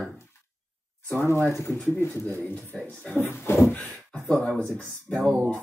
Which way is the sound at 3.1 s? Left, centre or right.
Left.